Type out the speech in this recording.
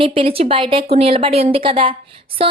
పిలిచి బయట నిలబడి ఉంది కదా. సో.